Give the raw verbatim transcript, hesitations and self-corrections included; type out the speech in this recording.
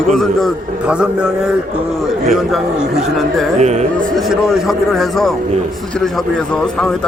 이것은 저 다섯 명의 그 위원장이 계시는데 예. 그 수시로 협의를 해서 예. 수시로 협의해서 상황에 따라.